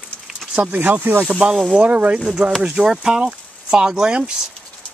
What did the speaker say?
Something healthy like a bottle of water right in the driver's door panel. Fog lamps.